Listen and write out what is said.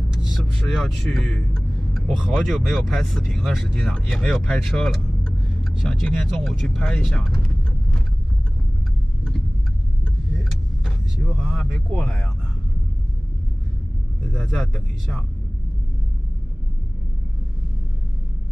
是不是要去？我好久没有拍视频了，实际上也没有拍车了，想今天中午去拍一下。哎，媳妇好像还没过来样呢，再等一下。